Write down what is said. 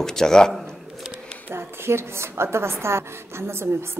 Өгч байгаа. За, тэгэхээр одоо бас та Танай сумын бас.